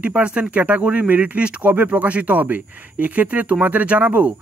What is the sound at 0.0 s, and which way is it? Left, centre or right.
Speech, right.